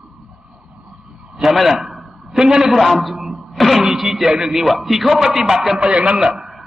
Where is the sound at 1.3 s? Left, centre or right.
Centre.